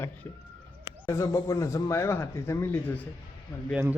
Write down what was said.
લાગશે. જો બપોરના જમવા આવ્યા હતી, જમી લીધું છે. મારી બેન.